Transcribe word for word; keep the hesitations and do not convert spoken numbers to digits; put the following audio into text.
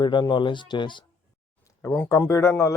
Knowledge test এবং computer knowledge.